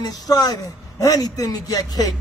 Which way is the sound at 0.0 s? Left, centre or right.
Left.